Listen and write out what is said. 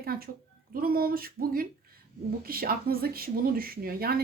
Çok durum olmuş. Bugün bu kişi, aklınızdaki kişi bunu düşünüyor. Yani